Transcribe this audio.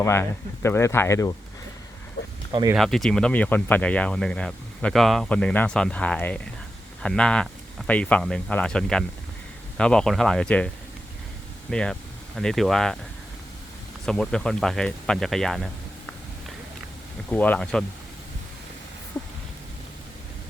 มาแต่ไม่ได้ถ่ายให้ดู ตรงนี้นะครับจริงๆมันต้องมีคนปั่นจักรยานคนหนึ่งนะครับ แล้วก็คนหนึ่งนั่งซ้อนท้าย หันหน้าไปอีกฝั่งหนึ่งเอาหลังชนกัน แล้วบอกคนข้างหลังจะเจอ นี่ครับ อันนี้ถือว่า สมมติเป็นคนปั่นจักรยานนะ กูเอาหลังชน